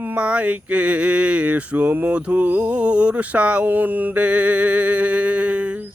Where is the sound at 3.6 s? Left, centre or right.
Right.